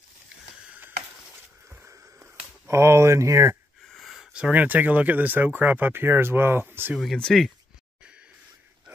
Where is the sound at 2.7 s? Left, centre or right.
Right.